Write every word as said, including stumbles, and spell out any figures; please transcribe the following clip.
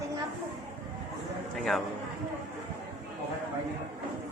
Singapura. Singapura.